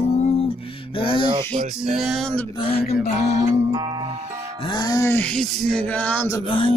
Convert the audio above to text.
I hit the bang bang. I hit the ground bang.